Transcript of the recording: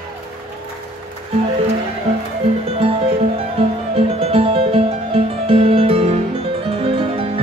(no speech)